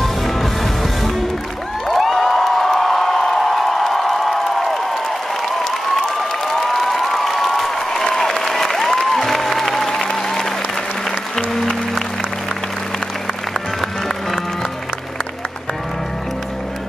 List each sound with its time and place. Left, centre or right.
0.0 s music: centre
1.9 s a sound: centre
5.4 s applause: centre
11.1 s music: centre
13.5 s music: centre